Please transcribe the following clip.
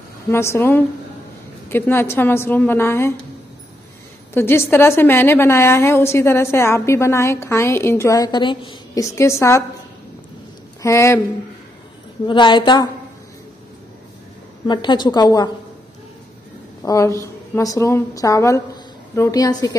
Mushroom कितना अच्छा mushroom बना है। तो जिस तरह से मैंने बनाया है उसी तरह से आप भी बनाएं, खाएं, एंजॉय करें। इसके साथ है रायता, मट्ठा छुका हुआ और मशरूम, चावल, रोटियां सिके।